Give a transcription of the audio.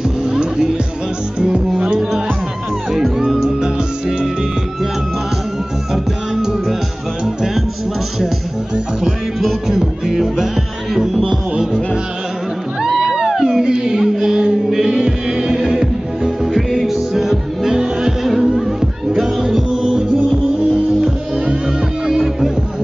Mano Dievas kur yra, kai jo labiausiai reikia man, ar danguje vandens laše, aklai plaukiu gyvenimo upe. Gyveni kaip sapne, gal liūdų laiką.